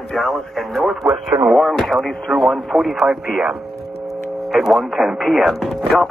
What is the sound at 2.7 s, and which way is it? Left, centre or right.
Speech, centre.